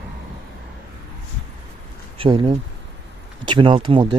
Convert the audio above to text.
Şöyle 2006 model.